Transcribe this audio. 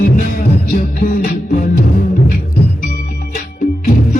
না চোখের পলক।